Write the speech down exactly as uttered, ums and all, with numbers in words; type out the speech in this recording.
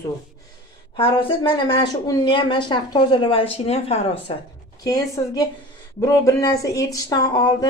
Farosat mana mana shu unni ham mana shunaqa tozalab olishinglar ham farosat. Keyin sizga birov bir narsa aytishdan oldin.